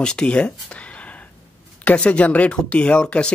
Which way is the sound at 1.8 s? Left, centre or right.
Left.